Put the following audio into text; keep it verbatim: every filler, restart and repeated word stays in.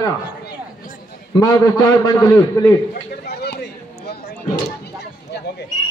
मात्र चार point lead.